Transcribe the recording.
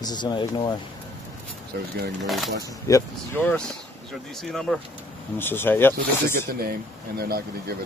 He's just going to ignore. So he's going to ignore your question? Yep. This is yours. This is your DC number. And this is yep. So they did get the name, and they're not going to give it.